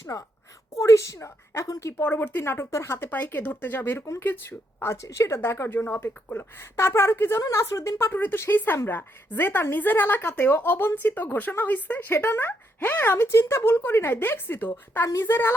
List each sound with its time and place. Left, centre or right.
0.0 s a woman's voice: left
2.0 s speech: left
7.5 s speech: left